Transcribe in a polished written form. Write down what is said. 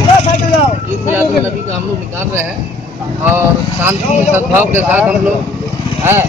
ईद मिलादुन नबी का हम लोग निकाल रहे हैं और शांति सद्भाव के साथ हम लोग।